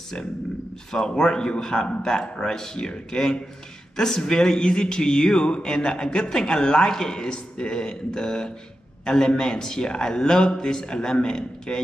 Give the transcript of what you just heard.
Forward, you have that right here. Okay, that's very easy to use, and a good thing I like it is the elements here. I love this element. Okay,